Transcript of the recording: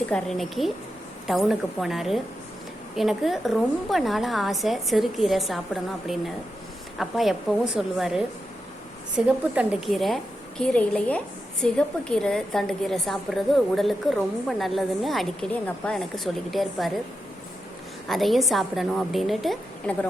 வீட்டுக்காரர் இன்னைக்கு டவுனுக்கு போனார். எனக்கு ரொம்ப நாளாக ஆசை சிறுகீரை சாப்பிடணும் அப்படின்னு. அப்பா எப்போவும் சொல்லுவார், சிகப்பு தண்டு கீரை, கீரையிலேயே சிகப்பு கீரை தண்டு கீரை சாப்பிட்றது உடலுக்கு ரொம்ப நல்லதுன்னு அடிக்கடி எங்கள் அப்பா எனக்கு சொல்லிக்கிட்டே இருப்பார். அதையும் சாப்பிடணும் அப்படின்னுட்டு எனக்கு.